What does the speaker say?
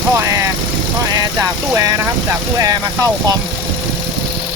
ท่อแอร์จากตู้แอร์นะครับ จากตู้แอร์มาเข้าคอม